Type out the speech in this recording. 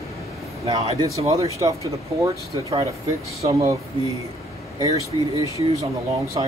Now, I did some other stuff to the ports to try to fix some of the airspeed issues on the Longside